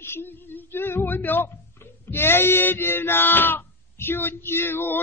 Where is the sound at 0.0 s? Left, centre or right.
Left.